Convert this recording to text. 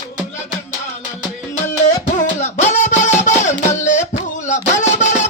మల్లె పూల బల బల బల మల్లె పూల బల బల.